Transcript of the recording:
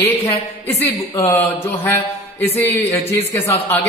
एक है। इसी जो है इसी चीज के साथ आगे।